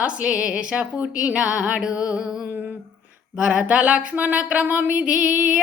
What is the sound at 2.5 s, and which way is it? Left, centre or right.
Female singing, right.